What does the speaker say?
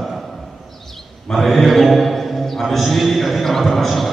Marehemu ameshiriki katika matamasha.